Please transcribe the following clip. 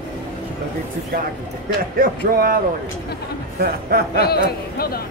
Don't get too cocky. He'll draw out on you. Wait, wait, wait, hold on.